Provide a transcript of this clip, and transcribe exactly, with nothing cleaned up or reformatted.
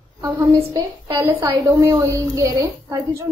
अब हम इस पे पहले साइडों में ऑयल गेरें ताकि जो।